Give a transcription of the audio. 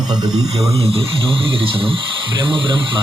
പദ്ധതി ഗവൺമെന്റ് രൂപീകരിച്ചെന്നും ബ്രഹ്മപുരം.